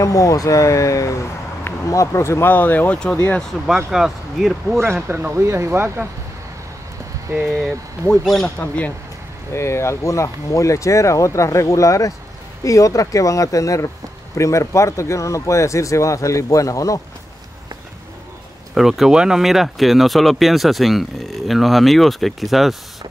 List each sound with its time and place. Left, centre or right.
0.0 s speech: left
2.5 s speech: left
3.6 s speech: centre
4.7 s speech: right
7.5 s speech: centre
8.5 s speech: left
9.5 s speech: left
18.8 s speech: centre